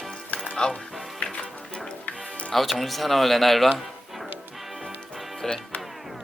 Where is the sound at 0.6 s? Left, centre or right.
Left.